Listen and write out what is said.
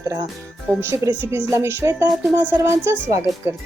राहा. होमशेफ रेसिपीजला मी श्वेता तुम्हा सर्वांचं स्वागत करते.